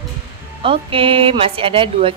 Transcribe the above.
Oke, masih ada 2